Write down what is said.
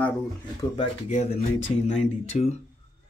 Modeled and put back together in 1992.